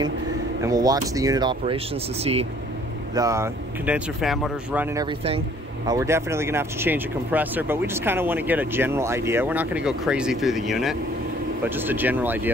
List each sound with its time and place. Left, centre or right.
0.6 s speech: centre
3.2 s speech: centre
4.9 s speech: right
5.9 s speech: centre